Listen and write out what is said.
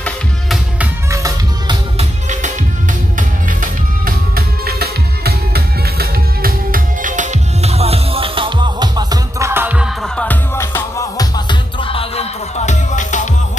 Pa' arriba, pa' abajo, pa' centro, pa' dentro, pa' arriba, pa' abajo, pa' centro, pa' dentro, pa' arriba, pa' abajo.